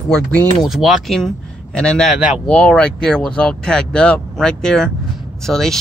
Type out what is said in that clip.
Where Green was walking, and then that wall right there was all tagged up right there. So they